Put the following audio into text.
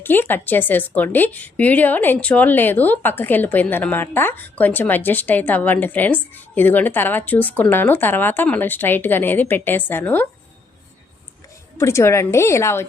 Cut చేసేసుకోండి. Video నేను చూడలేదు, పక్కకి వెళ్ళిపోయింది అనమాట. కొంచెం అడ్జస్ట్ అయితే అవ్వండి ఫ్రెండ్స్. ఇదిగోండి, తర్వాత చూసుకున్నాను, తర్వాత మనకు స్ట్రైట్గా అనేది పెట్టేశాను. ఇప్పుడు చూడండి ఇలా.